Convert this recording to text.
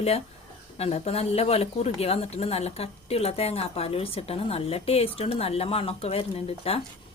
കണ്ടോ, ഇപ്പോൾ നല്ല പോലെ കുറുകി വന്നിട്ടുണ്ട്. നല്ല കട്ടിയുള്ള തേങ്ങാപ്പാൽ ഒഴിച്ചിട്ടാണ്. നല്ല ടേസ്റ്റ് ഉണ്ട്, നല്ല മണമൊക്കെ വരുന്നുണ്ട് കേട്ടോ.